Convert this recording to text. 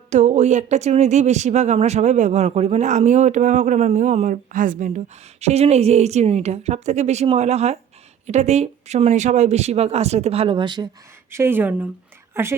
তো ওই একটা চিরুনি দিয়েই বেশিরভাগ আমরা সবাই ব্যবহার করি, মানে আমিও এটা ব্যবহার করি, আমার মেয়েও, আমার হাজব্যান্ডও। সেই জন্য এই যে এই চিরুনিটা সবথেকে বেশি ময়লা হয়, এটাতেই মানে সবাই বেশিরভাগ আঁচড়াতে ভালোবাসে, সেই জন্য। আর সেই।